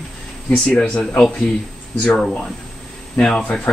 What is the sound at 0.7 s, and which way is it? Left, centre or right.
Speech, left.